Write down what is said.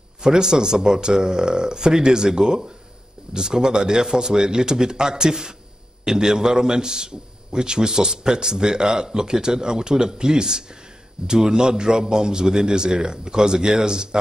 For instance, about 3 days ago, discovered that the Air Force were a little bit active in the environment which we suspect they are located, and we told them, please do not drop bombs within this area because the guerrillas